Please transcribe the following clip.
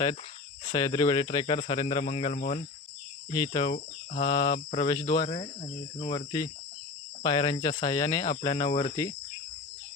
आहेत सह्याद्री वेडे ट्रेकर्स हरेंद्र मंगल मोहन. ही इथं हा प्रवेशद्वार आहे आणि इथून वरती पायऱ्यांच्या साह्याने आपल्याला वरती.